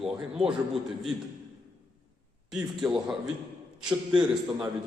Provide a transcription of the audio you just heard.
Може бути від пів кілограма, від 400 навіть.